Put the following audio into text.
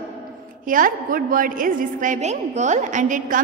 Here good bird is describing girl and it comes.